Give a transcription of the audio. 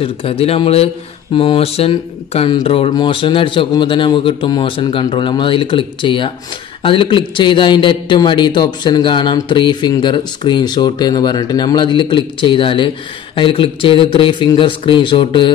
എടുക്കുക. ഇതിൽ നമ്മൾ motion control, motion അടിച്ച് നോക്കുമ്പോൾ തന്നെ നമുക്ക് കിട്ടും മോഷൻ കൺട്രോൾ. നമ്മൾ അതിൽ ക്ലിക്ക് ചെയ്യുക. അതിൽ ക്ലിക്ക് ചെയ്താൽ അതിന്റെ ഏറ്റവും അടിയത്തെ ഓപ്ഷൻ കാണാം 3 ഫിംഗർ സ്ക്രീൻഷോട്ട് എന്ന് പറഞ്ഞിട്ട്. നമ്മളതിൽ ക്ലിക്ക് ചെയ്താൽ അതിൽ ക്ലിക്ക് ചെയ്ത് 3 ഫിംഗർ സ്ക്രീൻഷോട്ട്.